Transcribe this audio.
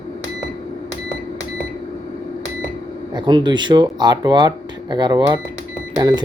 এখন 208 watt, 11 watt panel.